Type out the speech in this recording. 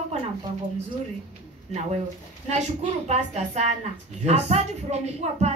Ako na mpango mzuri na wewe. Nashukuru pastor sana. Yes. Apart from kuwa.